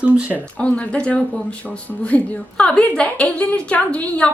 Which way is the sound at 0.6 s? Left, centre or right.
Left.